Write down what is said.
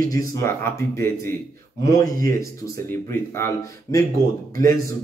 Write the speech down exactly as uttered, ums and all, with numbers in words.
This man happy birthday, more years to celebrate, and may God bless you.